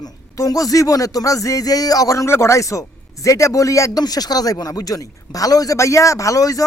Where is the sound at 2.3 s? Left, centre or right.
Left.